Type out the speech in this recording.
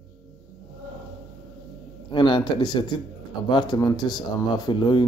Inaad inta dhisatid apartments ama villooyin.